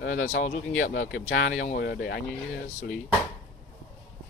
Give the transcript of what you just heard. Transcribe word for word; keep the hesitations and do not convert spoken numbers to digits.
Lần sau rút kinh nghiệm là kiểm tra đi xong rồi để anh ấy xử lý.